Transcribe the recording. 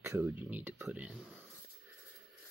Code you need to put in.